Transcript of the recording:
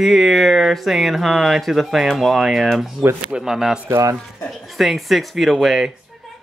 Here, saying hi to the fam. Well, I am with my mask on, staying 6 feet away.